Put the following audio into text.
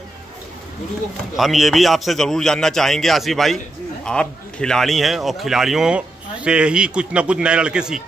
हम ये भी आपसे ज़रूर जानना चाहेंगे आसिफ भाई, आप खिलाड़ी हैं और खिलाड़ियों से ही कुछ ना कुछ नए लड़के सीखते।